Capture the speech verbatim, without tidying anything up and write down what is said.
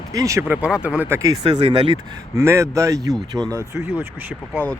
Інші препарати, вони такий сизий наліт не дають. О, на цю гілочку ще попало.